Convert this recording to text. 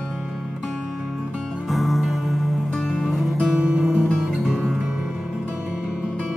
(no speech)